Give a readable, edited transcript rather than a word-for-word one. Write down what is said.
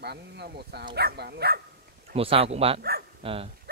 Bán một sào cũng bán luôn. Một sào cũng bán. À.